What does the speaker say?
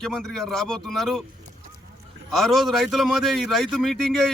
ముఖ్యమంత్రి గారు రాబోతున్నారు. ఆ రోజు రైతుల మధ్య ఈ రైతు మీటింగే.